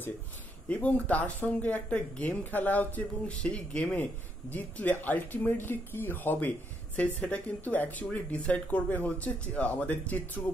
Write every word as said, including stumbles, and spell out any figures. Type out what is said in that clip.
এবং তার সঙ্গে একটা গেম খেলা হচ্ছে এবং সেই গেমে জিতলে আলটিমেটলি কি হবে সে সেটা কিন্তু অ্যাকচুয়ালি ডিসাইড করবে হচ্ছে আমাদের চিত্রগুপ্ত।